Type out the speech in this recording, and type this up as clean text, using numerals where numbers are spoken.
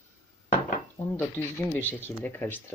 Onu da düzgün bir şekilde karıştıralım.